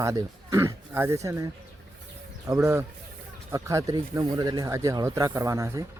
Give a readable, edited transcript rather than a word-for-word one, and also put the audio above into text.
મહાદેવ. આજે છે ને આપણે અખાત્રીજનું મુહૂર્ત, એટલે આજે હળોતરા કરવાના છે.